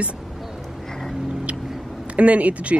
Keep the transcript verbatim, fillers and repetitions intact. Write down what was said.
And then eat the cheese.